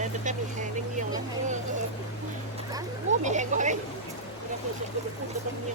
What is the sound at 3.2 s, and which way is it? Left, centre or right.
Speech, centre.